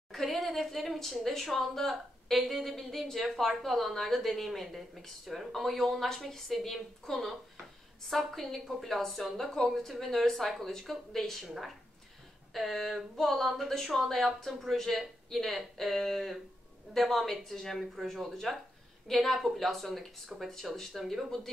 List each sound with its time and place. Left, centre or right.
0.1 s a sound: centre
1.2 s a woman's voice: centre
11.4 s a woman's voice: centre
12.5 s a woman's voice: centre